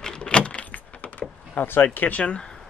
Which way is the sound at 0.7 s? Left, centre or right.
Left.